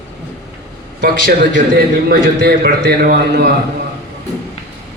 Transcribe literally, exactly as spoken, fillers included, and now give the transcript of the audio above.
ಪಕ್ಷದ ಜೊತೆ, ನಿಮ್ಮ ಜೊತೆ ಬರ್ತೇನೋ ಅನ್ನುವ.